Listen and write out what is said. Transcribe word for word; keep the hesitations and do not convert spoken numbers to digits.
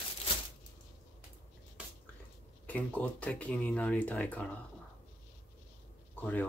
健康的になりたいから、これを。